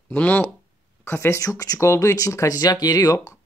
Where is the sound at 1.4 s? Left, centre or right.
Left.